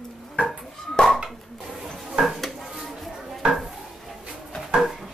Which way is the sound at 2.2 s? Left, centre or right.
Right.